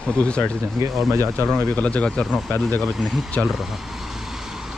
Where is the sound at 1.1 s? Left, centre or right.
Right.